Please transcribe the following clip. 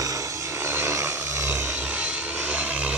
(no speech)